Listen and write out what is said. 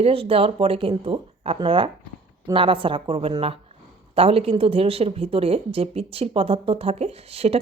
ঢেঁড়স দেওয়ার পরে কিন্তু আপনারা নাড়াচাড়া করবেন না, তাহলে কিন্তু ঢেঁড়সের ভিতরে যে পিচ্ছিল পদার্থ থাকে সেটা।